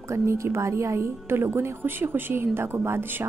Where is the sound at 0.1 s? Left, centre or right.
Right.